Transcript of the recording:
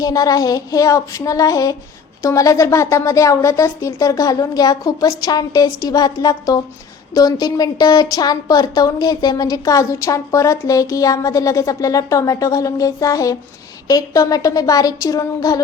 घेणार आहे. हे ऑप्शनल आहे, तुम्हाला जर भातामध्ये आवडत असतील तर घालून घ्या. खूपच छान टेस्टी भात लागतो. 2-3 मिनटं छान परतवून घ्यायचे, म्हणजे काजू छान परतले की यामध्ये लगेच आपल्याला टोमॅटो घालून घ्यायचा आहे. एक टोमॅटो मी बारीक चिरून घालून.